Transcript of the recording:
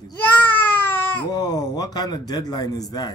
Yeah. Whoa, what kind of deadline is that?